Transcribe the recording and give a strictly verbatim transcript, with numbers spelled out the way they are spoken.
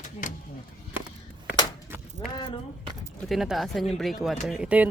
Buti nataasan yung breakwater. Ito yung